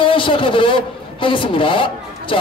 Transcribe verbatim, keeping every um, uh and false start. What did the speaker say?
시작하도록 하겠습니다. 자.